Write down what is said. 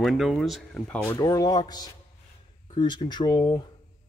Windows and power door locks, cruise control.